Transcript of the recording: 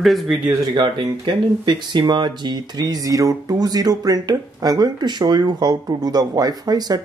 Today's video is regarding Canon Pixma G3020 printer. I'm going to show you how to do the Wi-Fi setup.